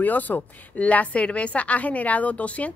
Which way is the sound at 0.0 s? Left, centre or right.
Left.